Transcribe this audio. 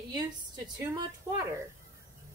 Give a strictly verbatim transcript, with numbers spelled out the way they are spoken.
Used to too much water.